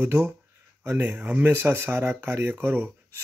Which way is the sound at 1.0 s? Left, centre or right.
Right.